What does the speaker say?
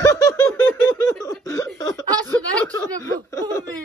That's an extra for me.